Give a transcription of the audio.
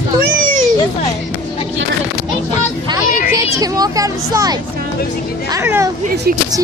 Whee! How many kids can walk out of the slide? I don't know if you can see.